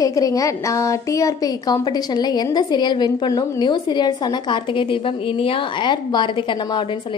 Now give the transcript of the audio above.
கேட்குறீங்க, நான் டிஆர்பி காம்படிஷனில் எந்த சீரியல் வின் பண்ணும், நியூ சீரியல்ஸான கார்த்திகை தீபம், இனியா, ஏர் பாரதி கண்ணம்மா அப்படின்னு சொல்லி.